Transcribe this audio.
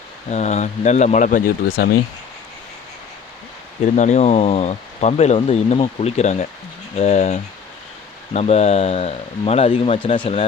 நல்ல மழை பெஞ்சிக்கிட்டு இருக்கு சாமி. இருந்தாலும் பம்பையில் வந்து இன்னமும் குளிக்கிறாங்க. நம்ம மழை அதிகமாச்சுன்னா சில நேரம்.